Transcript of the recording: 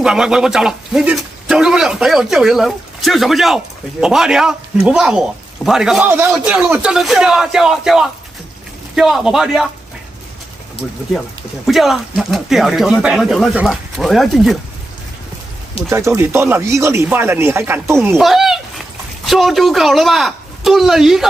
管我走了。你这走不了，等我叫人来。叫什么叫？我怕你啊！你不怕我？我怕你干嘛？我叫了，我真的叫。叫啊叫啊叫啊！叫啊！我怕你啊！不叫了，不叫了，不叫了。那走了走了走了走了，我要进去了。我在这里蹲了一个礼拜了，你还敢动我？哎，说出口了吧？蹲了一个。